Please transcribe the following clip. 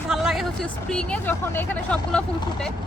ভালো লাগে হচ্ছে স্প্রিং এ যখন এখানে সবগুলো ফুল ফুটে।